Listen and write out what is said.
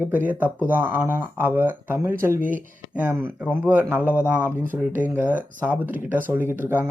மிகப்பெரிய தப்பு தான். ஆனால் அவள் தமிழ்ச்செல்வி ரொம்ப நல்லவ தான் அப்படின்னு சொல்லிட்டு இங்கே சாவித்திரி கிட்ட சொல்லிக்கிட்டு இருக்காங்க.